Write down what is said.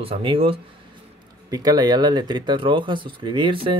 Tus amigos. Pícale ahí a las letritas rojas, suscribirse.